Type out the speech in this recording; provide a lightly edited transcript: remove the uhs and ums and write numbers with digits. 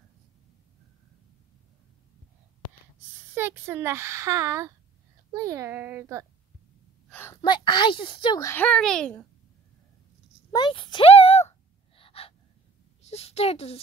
6.5 later, my eyes are still hurting. Mine's too. Just stare at the